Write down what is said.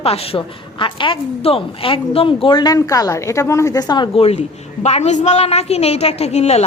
500। আর একদম একদম golden colour, এটা মনে হইতেছে আমার গোল্ডি। বার্মিজ মালা না কিনে এটা একটা কিনলে।